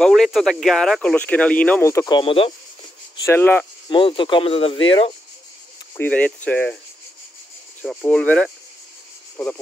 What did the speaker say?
Bauletto da gara con lo schienalino, molto comodo, sella molto comoda davvero. Qui vedete c'è la polvere, un po' da